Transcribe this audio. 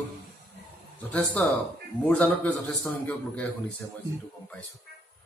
যথেষ্ট, মোৰ জানতকৈ যথেষ্ট সংখ্যক লোকে শুনিছে, মই যিটো গম পাইছোঁ।